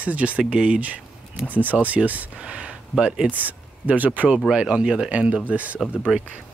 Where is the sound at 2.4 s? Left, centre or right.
Right.